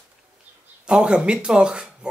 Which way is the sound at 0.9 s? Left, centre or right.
Centre.